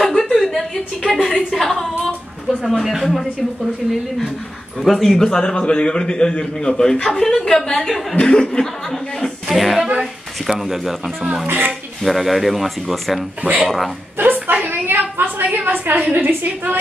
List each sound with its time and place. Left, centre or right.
0.2 s a sound: centre
2.8 s speech: centre
4.8 s speech: centre
5.1 s a man's voice: centre
8.2 s speech: left
9.2 s speech: centre
11.4 s a woman's voice: right
12.0 s speech: centre
13.4 s speech: right
14.1 s a woman's voice: right